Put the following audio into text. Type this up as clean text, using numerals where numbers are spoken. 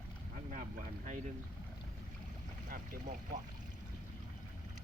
ถังน้ำว่าหั่นไฮ่หนึ่ง น้ำเต็มหม้อกอก